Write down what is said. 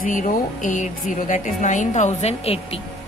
080, that is 9080.